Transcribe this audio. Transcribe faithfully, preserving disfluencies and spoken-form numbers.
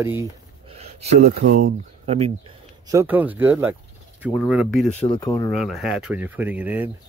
Silicone. I mean, silicone's good. Like if you want to run a bead of silicone around a hatch when you're putting it in.